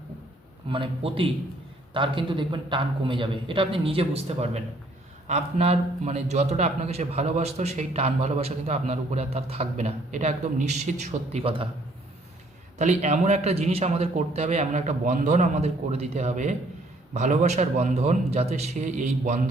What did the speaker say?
মানে প্রতি তার কিন্তু দেখবেন টান কমে যাবে। এটা আপনি নিজে বুঝতে পারবেন। আপনার মানে যতটা আপনাকে সে ভালোবাসতো সেই টান ভালোবাসা কিন্তু আপনার উপরে আর তার থাকবে না। এটা একদম নিশ্চিত সত্যি কথা। তাহলে এমন একটা জিনিস আমাদের করতে হবে, এমন একটা বন্ধন আমাদের করে দিতে হবে, ভালোবাসার বন্ধন, যাতে সে এই বন্ধন।